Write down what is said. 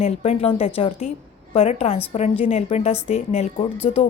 Nail paint लावून त्याच्यावरती परत ट्रान्सपरंट जी नेलपेंट असते, नेलकोट जो तो.